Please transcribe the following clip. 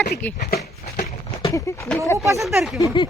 खाते की. उपासच धर की मग.